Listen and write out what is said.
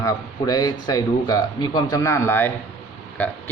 ครับ ผู้ใดใช้ดู๋ก็มีความชำนาญหลาย ก็